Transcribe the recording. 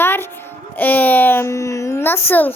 Nasıl?